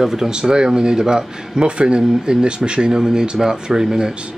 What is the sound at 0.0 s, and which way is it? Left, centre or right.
Speech, centre.